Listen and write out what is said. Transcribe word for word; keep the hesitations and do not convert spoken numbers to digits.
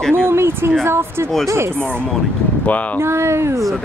More meetings Yeah. after this? Also tomorrow morning. Wow. No. So.